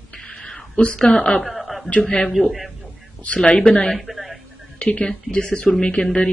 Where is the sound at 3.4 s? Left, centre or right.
Left.